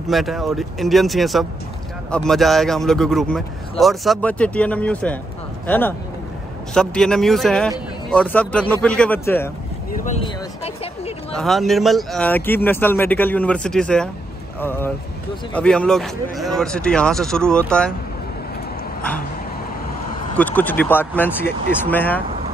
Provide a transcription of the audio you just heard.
है और इंडियंस ही हैं सब। अब मज़ा आएगा हम लोग के ग्रुप में। और सब बच्चे TNMU से हैं, है ना? सब TNMU से हैं और सब टर्नोपिल के बच्चे हैं। हाँ, निर्मल Kyiv national medical university से है। और अभी हम लोग यूनिवर्सिटी यहाँ से शुरू होता है। कुछ कुछ डिपार्टमेंट्स इसमें हैं।